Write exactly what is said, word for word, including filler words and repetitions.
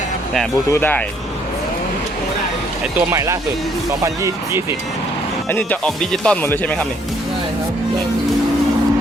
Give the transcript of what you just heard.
เนี่ยบลูทูธได้ ไอตัวใหม่ล่าสุด สองพันยี่สิบ อันนี้จะออกดิจิตอลหมดเลยใช่ไหมครับนี่ ใช่ครับ.